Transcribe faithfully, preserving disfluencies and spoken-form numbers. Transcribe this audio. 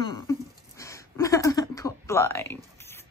Poor blinds.